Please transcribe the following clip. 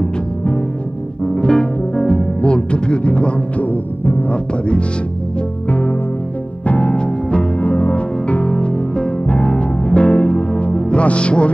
Molto più di quanto apparissi. La sua